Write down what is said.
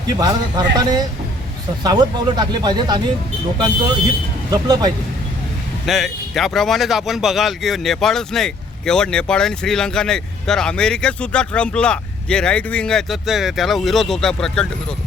की भारताने सावध पावलं टाकले पाहिजेत आणि लोकांचं हित जपलं पाहिजे. नाही, त्याप्रमाणेच आपण बघाल की नेपाळच नाही, केवळ नेपाळ आणि श्रीलंका नाही, तर अमेरिकेतसुद्धा ट्रम्पला जे राईट विंग आहे तर त्याला विरोध होता, प्रचंड विरोध.